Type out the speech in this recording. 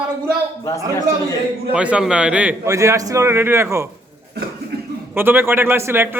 ফয়সাল নাই রে, ওই যে আসছিল ওরা রেডি রাখো। প্রথমে কয়টা গ্লাস ছিল? একটা।